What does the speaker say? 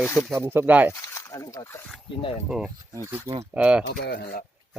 ซุปทำซุปได้ อันนั้นก็กินได้ ซุป เออ เอาไปไว้หั่นละ